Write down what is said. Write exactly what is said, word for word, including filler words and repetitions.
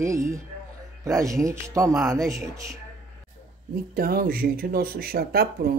Aí pra gente tomar, né, gente? Então, gente, o nosso chá tá pronto.